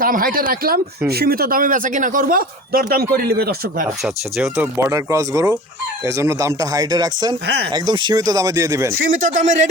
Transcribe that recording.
দাম হাইটে রাখলাম, সীমিত দামে বেচা কিনা করবো, দরদাম করে নেবে দর্শক ভাই। আচ্ছা আচ্ছা, যেহেতু বর্ডার ক্রস গরু এজন্য দামটা হাইটে রাখছেন। হ্যাঁ। একদম সীমিত দামে দিয়ে দিবেন। সীমিত দামে।